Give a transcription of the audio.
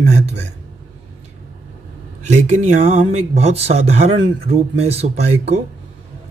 महत्व है, लेकिन यहाँ हम एक बहुत साधारण रूप में इस उपाय को।